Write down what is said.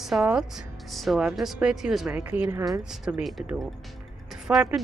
Salt. So I'm just going to use my clean hands to make the dough. To form the